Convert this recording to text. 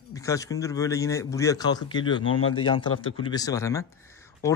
Birkaç gündür böyle yine buraya kalkıp geliyor. Normalde yan tarafta kulübesi var hemen.